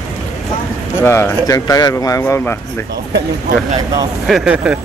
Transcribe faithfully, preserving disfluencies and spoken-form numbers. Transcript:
បាទអញ្ចឹងទៅហើយបងប្អូនបាទនេះ ខ្ញុំថតថ្ងៃម្ដង។